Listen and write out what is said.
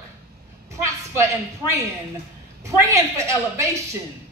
Prosper and praying, praying for elevation.